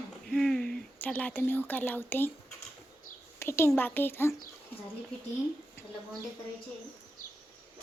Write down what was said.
चला आता मी हुका लावते. फिटिंग बाकी आहे का? झाली फिटिंग, त्याला गोंडे करायचे.